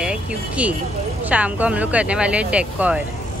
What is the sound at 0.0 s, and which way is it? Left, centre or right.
Speech, centre.